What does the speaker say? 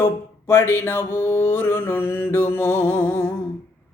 చొప్పడిన ఊరు నుండుమో.